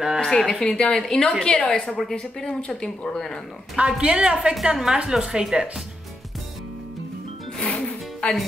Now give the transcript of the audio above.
Sí, definitivamente. Y no quiero eso porque se pierde mucho tiempo ordenando. ¿A quién le afectan más los haters? A